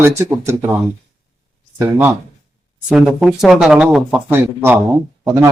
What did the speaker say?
Inch கொடுத்துருக்குறாங்க. சரிங்களா? So இந்த ஃபுல் ஷோல்டர் அளவு ஒரு பக்கம் இருந்தாலும் 14.